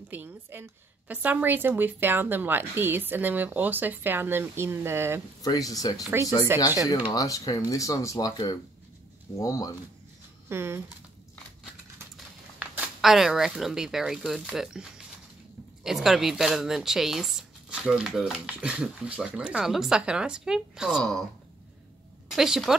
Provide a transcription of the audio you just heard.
Things, and for some reason we found them like this, and then we've also found them in the freezer section. Freezer So you can actually get an ice cream. This one's like a warm one. I don't reckon it'll be very good, but it's got to be better than the cheese. It's got to be better than cheese. Looks like an ice cream. Oh, it looks like an ice cream. Oh. Where's your bottle?